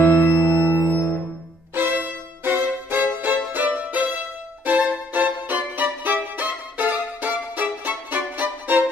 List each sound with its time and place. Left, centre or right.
0.0 s music: left
1.8 s music: right